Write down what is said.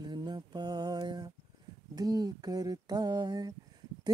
न पाया, दिल करता है।